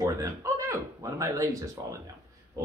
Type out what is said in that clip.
For them. Oh no, one of my ladies has fallen down.